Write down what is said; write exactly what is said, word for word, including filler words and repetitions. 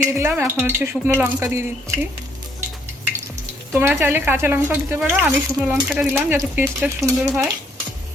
দিয়ে দিলাম, এখন হচ্ছে শুকনো লঙ্কা দিয়ে দিচ্ছি। তোমরা চাইলে কাঁচা লঙ্কাও দিতে পারো, আমি শুকনো লঙ্কাটা দিলাম যাতে টেস্টটা সুন্দর হয়।